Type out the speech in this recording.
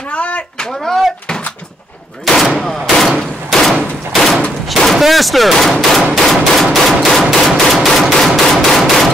Hot. One hot. Shoot faster.